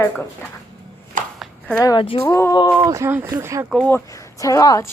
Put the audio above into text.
할 겁니다. 그래가지고 그냥 그렇게 할 거고 제가.